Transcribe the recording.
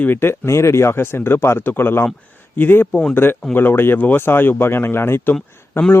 விட்டு நேரடியாக சென்று பார்த்து கொள்ளலாம். இதே போன்று உங்களுடைய விவசாய உபகரணங்கள் அனைத்தும் நம்மளுடைய